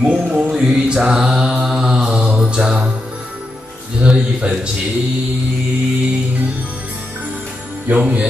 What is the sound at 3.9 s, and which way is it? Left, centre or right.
Speech, centre.